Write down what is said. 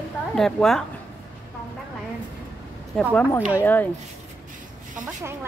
Đẹp quá. Còn đang làm. Đẹp quá mọi người ơi. Còn bắt thang.